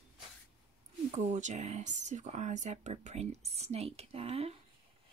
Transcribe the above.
Gorgeous. We've got our zebra print snake there.